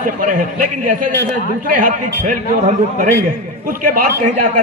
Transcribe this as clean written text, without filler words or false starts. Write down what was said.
से परे है। लेकिन जैसे जैसे दूसरे हाथ की खेल की ओर हम रुख करेंगे, उसके बाद कहीं जाकर।